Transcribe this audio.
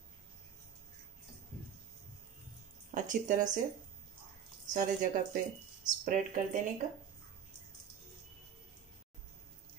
अच्छी तरह से सारे जगह पे स्प्रेड कर देने का।